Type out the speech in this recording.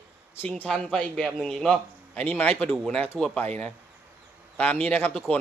ชิงชันไปอีกแบบหนึ่งอีกเนาะอันนี้ไม้ประดู่นะทั่วไปนะ ตามนี้นะครับทุกคน